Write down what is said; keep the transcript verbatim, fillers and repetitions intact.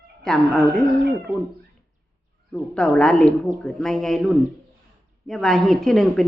จำเอาเด้อพูด ลูกเต้าหลานเหลนผู้เกิดใหม่ใหญ่รุ่น อย่าว่าฮีตที่หนึ่งเป็น